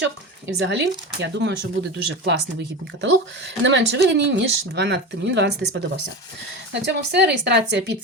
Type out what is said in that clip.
І взагалі, я думаю, що буде дуже класний вигідний каталог, не менше вигідний, ніж 12. Мені 12 сподобався. На цьому все. Реєстрація під